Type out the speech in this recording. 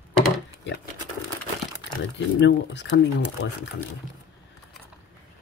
Yep. Because I didn't know what was coming and what wasn't coming.